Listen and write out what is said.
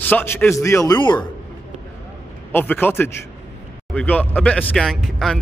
Such is the allure of the cottage. We've got a bit of skank and